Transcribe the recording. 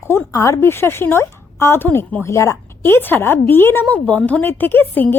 এখন আর বিশ্বাসী নয় আধুনিক মহিলারা। এছাড়া বিয়ে নামক বন্ধনের থেকে সিঙ্গেল।